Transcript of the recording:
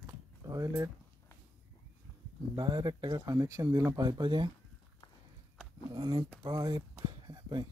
Toilet direct ताका connection दिलां पायपाचें आनी पायप पळय.